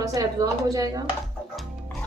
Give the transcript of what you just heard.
थोड़ा सा एब्जॉर्ब हो जाएगा।